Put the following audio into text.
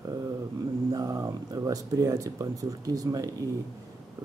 на восприятие пантюркизма и